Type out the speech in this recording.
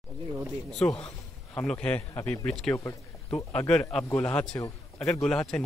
सो हम लोग हैं अभी ब्रिज के ऊपर। तो अगर आप गोलाघाट से हो, अगर गोलाघाट से।